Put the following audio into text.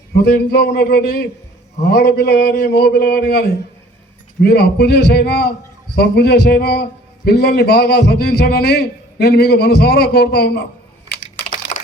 ప్రతి ఇంట్లో ఉన్నటువంటి ఆడపిల్ల కానీ మగపిల్ల కానీ మీరు అప్పు చేసైనా సప్పు చేసైనా పిల్లల్ని బాగా చదివించండి నేను మీకు మనసారా కోరుతా ఉన్నా.